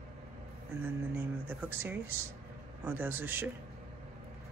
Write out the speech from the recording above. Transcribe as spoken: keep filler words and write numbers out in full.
And then the name of the book series, Model Zushi.